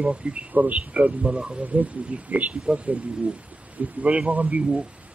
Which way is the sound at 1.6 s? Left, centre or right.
Right.